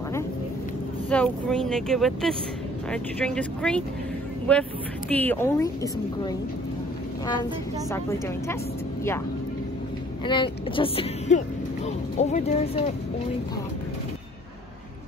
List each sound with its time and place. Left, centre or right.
1.1 s speech: centre
5.1 s a woman's voice: centre
7.9 s a woman's voice: centre
10.2 s speech: centre